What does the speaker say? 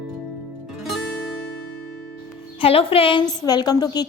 Hello friends, welcome to.